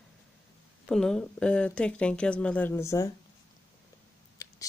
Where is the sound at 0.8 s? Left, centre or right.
Centre.